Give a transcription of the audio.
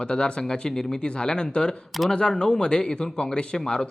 मतदारसंघाची निर्मिती झाल्यानंतर 2009मध्ये इथून काँग्रेसचे मारोतराव.